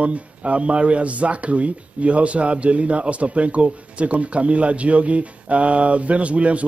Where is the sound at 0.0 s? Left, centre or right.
Right.